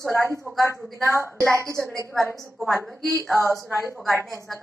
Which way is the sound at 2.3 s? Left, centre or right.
Centre.